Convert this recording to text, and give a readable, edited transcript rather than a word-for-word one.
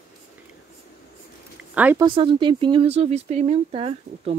Aí, passado um tempinho, eu resolvi experimentar o tomate.